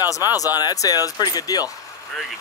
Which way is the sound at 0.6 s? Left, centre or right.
Left.